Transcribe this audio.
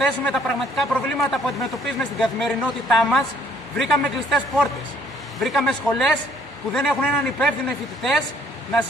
Θέσουμε τα πραγματικά προβλήματα που αντιμετωπίζουμε στην καθημερινότητά μας, βρήκαμε κλειστές πόρτες. Βρήκαμε σχολές που δεν έχουν έναν υπεύθυνο οι φοιτητές να.